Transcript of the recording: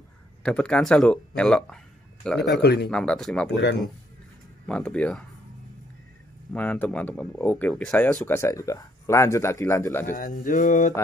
Dapat kansa loh, elok. Elok, elok, Ini Pelgol ini. 650.000. Mantap ya. Mantap, mantap, mantap. Oke, oke. Saya suka, saya suka. Lanjut lagi, lanjut, lanjut. Lanjut.